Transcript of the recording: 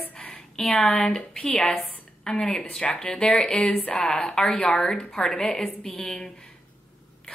And P.S., I'm gonna get distracted. There is, our yard, part of it is being